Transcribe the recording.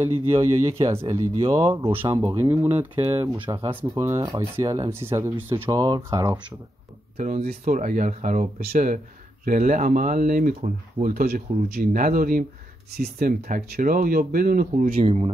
LED ها یا یکی از LED ها روشن باقی میمونه که مشخص می‌کنه IC LM324 خراب شده. ترانزیستور اگر خراب بشه رله عمل نمی‌کنه، ولتاژ خروجی نداریم، سیستم تک چراغ یا بدون خروجی میمونه.